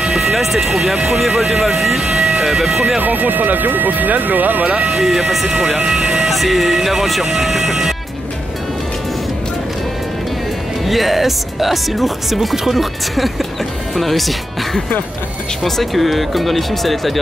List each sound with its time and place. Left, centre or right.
0.2 s speech: centre
1.4 s speech: right
1.8 s speech: centre
2.4 s speech: centre
3.0 s speech: right
4.6 s speech: right
5.0 s speech: centre
5.5 s speech: centre
6.3 s speech: centre
10.9 s speech: centre